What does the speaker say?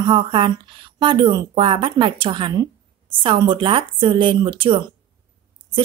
Ho khan, Hoa Đường qua bắt mạch cho hắn. Sau một lát giơ lên một chưởng. Dứt.